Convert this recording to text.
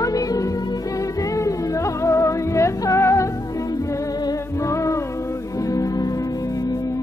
امید دل‌های خسته مایی.